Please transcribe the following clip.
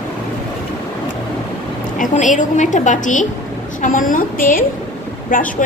এখন এরকম একটা বাটি সামান্য তেল ব্রাশ করে।